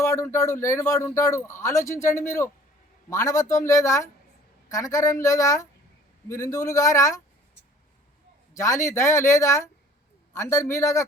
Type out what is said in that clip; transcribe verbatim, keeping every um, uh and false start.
వాడు ఉంటాడు, లేనివాడు ఉంటాడు. ఆలోచించండి మీరు. మానవత్వం లేదా? కనకరం లేదా? మీరు హిందువులు గారా? జాలి దయ లేదా? అందరు మీలాగా.